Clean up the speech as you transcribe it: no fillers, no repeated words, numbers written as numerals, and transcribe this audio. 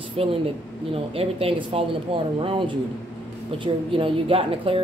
Feeling that, you know, everything is falling apart around you. But you're, you know, you gotten the clarity.